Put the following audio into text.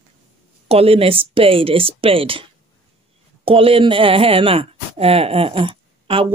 Calling a spade a spade. Calling na.